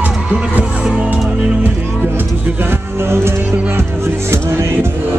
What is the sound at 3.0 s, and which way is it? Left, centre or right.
Music, right.